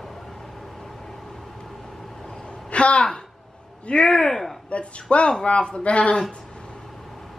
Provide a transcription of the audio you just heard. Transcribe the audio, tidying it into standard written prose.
Ha! Yeah! That's 12 right off the bat.